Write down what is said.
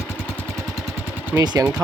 มีเสียงท่อ